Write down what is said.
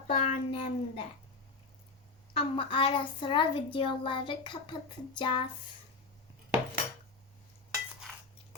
Babaannem de. Ama ara sıra videoları kapatacağız.